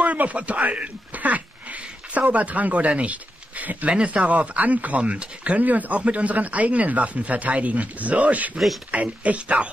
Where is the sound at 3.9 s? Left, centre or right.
Right.